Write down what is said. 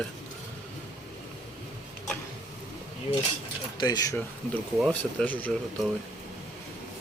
І ось те, що друкувався, теж вже готовий.